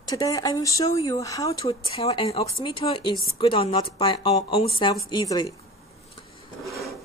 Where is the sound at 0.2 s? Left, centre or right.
Centre.